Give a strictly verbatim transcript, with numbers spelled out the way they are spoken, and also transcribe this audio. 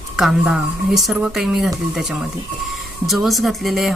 कांदा हे सर्व काही मी घातलेलं त्याच्यामध्ये. जवस घातलेले आहे.